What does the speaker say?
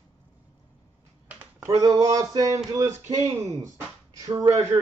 For the Los Angeles Kings, Treasure.